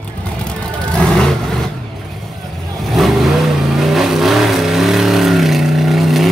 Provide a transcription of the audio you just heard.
(no speech)